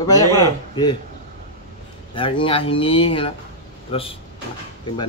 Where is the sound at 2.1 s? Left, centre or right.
Centre.